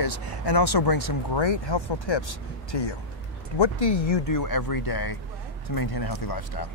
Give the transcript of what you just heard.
And also bring some great healthful tips to you. What do you do every day to maintain a healthy lifestyle?